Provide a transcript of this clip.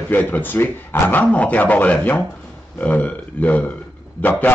Pu être tué. Avant de monter à bord de l'avion, le docteur